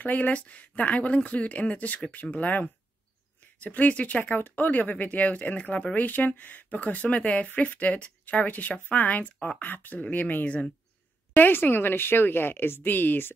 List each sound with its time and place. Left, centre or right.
0.0 s speech: left
4.2 s speech: left
11.3 s speech: left